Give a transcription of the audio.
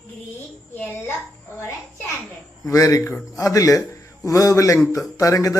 Green, yellow, orange and red. Very good. അതിൽ wave length, തരംഗ.